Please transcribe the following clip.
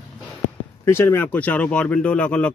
Feature में आपको चारों power window, lock unlock.